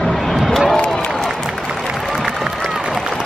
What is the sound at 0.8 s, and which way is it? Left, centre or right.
Applause, left.